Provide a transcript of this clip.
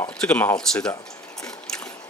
这个蛮好吃的。